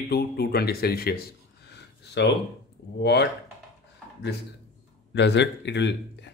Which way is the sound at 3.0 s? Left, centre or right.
Left.